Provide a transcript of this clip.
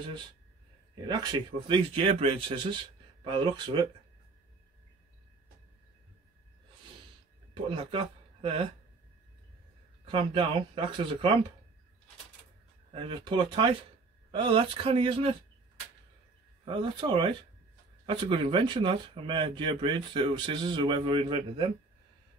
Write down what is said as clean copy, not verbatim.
Scissors. And actually, with these J-braid scissors, by the looks of it, putting that gap there, clamp down, acts as a clamp, and just pull it tight. Oh, that's canny, isn't it? Oh, that's alright. That's a good invention, that. J-braids, scissors, whoever invented them.